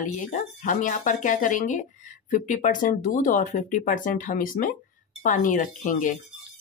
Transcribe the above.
लीजिएगा। हम यहाँ पर क्या करेंगे, 50% दूध और 50% हम इसमें पानी रखेंगे।